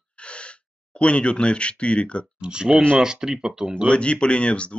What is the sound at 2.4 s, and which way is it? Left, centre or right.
Speech, right.